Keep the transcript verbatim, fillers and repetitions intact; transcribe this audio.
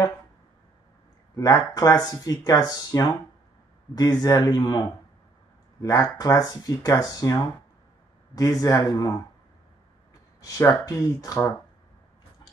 La classification des aliments. La classification des aliments. Chapitre.